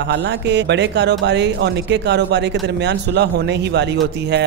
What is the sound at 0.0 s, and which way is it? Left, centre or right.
Speech, right.